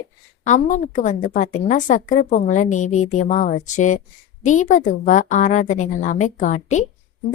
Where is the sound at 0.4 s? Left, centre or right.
Left.